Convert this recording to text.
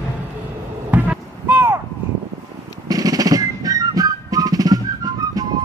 March!